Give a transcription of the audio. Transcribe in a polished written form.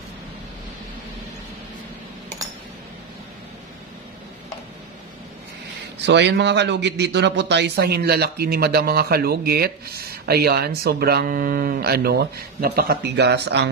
So, ayan mga kalugit, dito na po tayo sa hinlalaki ni Madam mga kalugit. Ayan, sobrang ano, napakatigas ang